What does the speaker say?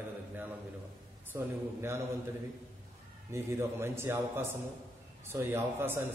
జ్ఞానం విలువ. సో నువ్వు జ్ఞానవంతుడివి, నీకు ఇది ఒక మంచి అవకాశము. సో ఈ అవకాశాన్ని